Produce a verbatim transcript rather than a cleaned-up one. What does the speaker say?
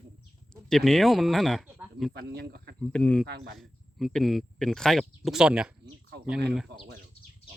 เจ็บนิ้วมันนั่นน่ะ มันฟันยังก็หัก มันเป็น ข้างบัน มันเป็นเป็นคล้ายกับลูกซ่อนเนี่ย เข้า ยังมันนะ ออกไว้แล้ว